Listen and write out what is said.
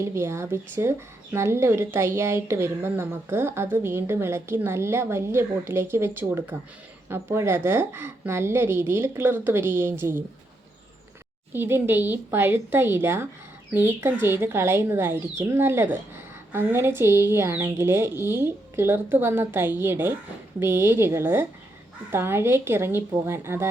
വ്യാപിച്ച് നല്ലൊരു തൈയായിട്ട് വരുമ്പം നമുക്ക് അത് വീണ്ടും ഇളക്കി നല്ല വലിയ പോട്ടിലേക്ക് വെച്ച് കൊടുക്കാം. അപ്പോഴത് നല്ല രീതിയിൽ കിളിർത്ത് വരികയും ചെയ്യും. ഇതിന്റെ ഈ പഴുത്ത ഇല നീക്കം ചെയ്ത് കളയുന്നതായിരിക്കും നല്ലത്. അങ്ങനെ ചെയ്യുകയാണെങ്കിൽ ഈ കിളിർത്ത് വന്ന തൈയുടെ വേരുകൾ താഴേക്ക് ഇറങ്ങിപ്പോകാൻ, അതായത്.